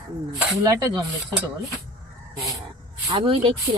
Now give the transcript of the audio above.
কুলাটা জমবে ছোট বলে। হ্যাঁ, আমি ওই দেখছিলাম।